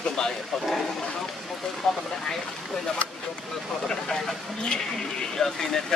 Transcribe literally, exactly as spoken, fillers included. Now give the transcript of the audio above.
មកទៅថតតែម្នាក់ឯងឃើញតែបានថតតែម្នាក់ឯង។ យកគេ។